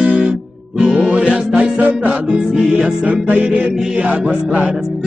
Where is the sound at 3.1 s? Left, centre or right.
Right.